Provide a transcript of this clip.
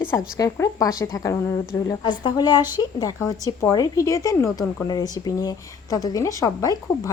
Subscribe করে পাশে থাকার অনুরোধ রইল। আজ তাহলে আসি, দেখা হচ্ছে পরের ভিডিওতে নতুন কোনো রেসিপি নিয়ে। ততদিনে সবাই খুব ভালো।